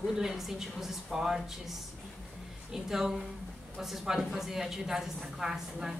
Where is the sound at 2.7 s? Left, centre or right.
Centre.